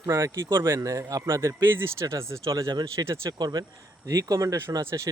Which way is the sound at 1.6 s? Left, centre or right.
Right.